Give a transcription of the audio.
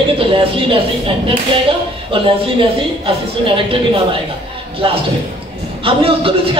तो Leslie Messi actor भी आएगा और Leslie Messi assistant director भी नाम आएगा लास्ट में। हमने उसको भी सिखाया।